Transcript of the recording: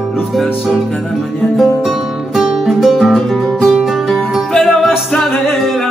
Luzca el sol cada mañana. Pero basta de la